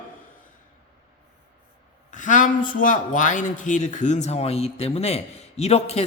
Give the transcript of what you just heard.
함수와 y는 k를 그은 상황이기 때문에 이렇게.